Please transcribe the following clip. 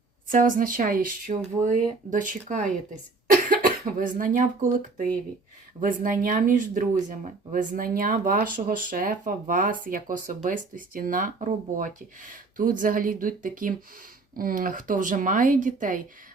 Це означає, що ви дочекаєтесь визнання в колективі, визнання між друзями, визнання вашого шефа, вас як особистості на роботі. Тут взагалі йдуть такі, хто вже має дітей,